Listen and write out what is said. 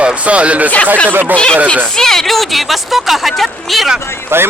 Все, Лялюся, хай Я скажу, тебе Бог береже. дети, все люди Востока хотят мира. Та й